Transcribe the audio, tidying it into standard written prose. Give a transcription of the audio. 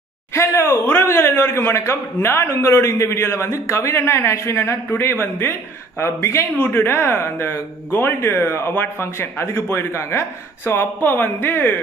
Hello உறவுகள் எல்லோருக்கும் வணக்கம். நான் உங்களோட இந்த வீடியோவில் வந்து கவின் அண்ணா அண்ட் அஸ்வின் அண்ணா டுடே வந்து பிஹைண்ட்வுட்டோட அந்த gold award function அதுக்கு போயிருக்காங்க. ஸோ அப்போ வந்து